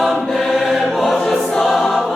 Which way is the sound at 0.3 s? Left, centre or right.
Centre.